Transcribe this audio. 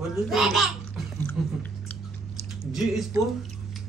What do you think? G is for?